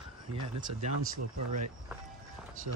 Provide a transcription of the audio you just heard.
Yeah, and it's a downslope, all right. So